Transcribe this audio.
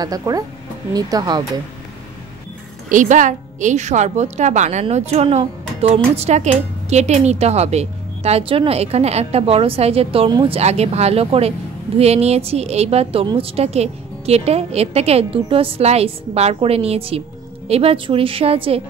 আলাদা করে নিতে হবে। এইবার এই শরবতটা বানানোর জন্য তরমুজটাকে কেটে নিতে হবে। তার জন্য এখানে একটা বড় সাইজের তরমুজ আগে ভালো করে ধুয়ে নিয়েছি। এইবার তরমুজটাকে কেটে এর থেকে দুটো স্লাইস বার করে নিয়েছি। এইবার ছুরির সাহায্যে